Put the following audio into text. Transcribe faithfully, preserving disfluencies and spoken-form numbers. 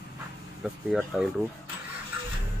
Plus P R tile roof.